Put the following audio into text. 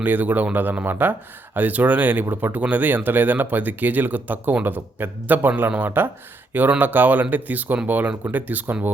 ఉండేది కూడా ఉండదన్నమాట. అది చూడండి, నేను ఇప్పుడు పట్టుకున్నది ఎంత లేదన్నా 10 కేజీలకు తక్కువ ఉండదు. పెద్ద పండ్లు అనమాట. ఎవరన్నా కావాలంటే తీసుకొని పోవాలనుకుంటే తీసుకొని.